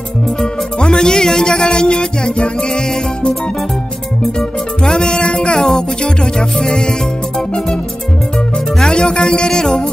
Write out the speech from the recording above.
Omanyi yanjagala nnyo jjajjange, twabeerangaawo ku kyoto kyaffe, n'alyoka ngerera.